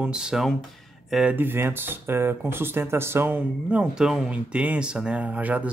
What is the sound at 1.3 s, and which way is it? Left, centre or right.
Speech, right.